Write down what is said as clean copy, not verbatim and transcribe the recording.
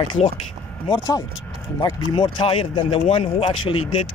Might look more tired. He might be more tired than the one who actually did.